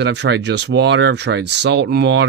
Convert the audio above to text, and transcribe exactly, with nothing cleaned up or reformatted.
I've tried just water, I've tried salt and water.